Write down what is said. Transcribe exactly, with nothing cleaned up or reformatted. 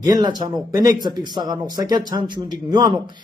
Gain ला छानो पेनेक चपिक सागानो सक्या छान छुंडिक न्योनो।